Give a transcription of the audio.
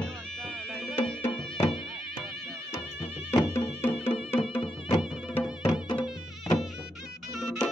(no speech)